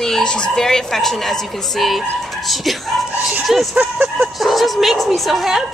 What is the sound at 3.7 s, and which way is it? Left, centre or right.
Speech, right.